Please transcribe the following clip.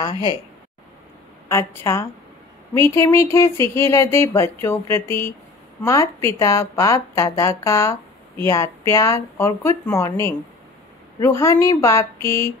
है। अच्छा, मीठे मीठे सिकीलधे बच्चों प्रति माता पिता बाप दादा का याद प्यार और गुड मॉर्निंग। रूहानी बाप की।